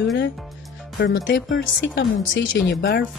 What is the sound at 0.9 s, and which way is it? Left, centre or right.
Speech, left.